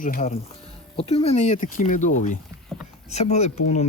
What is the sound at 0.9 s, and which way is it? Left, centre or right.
Speech, left.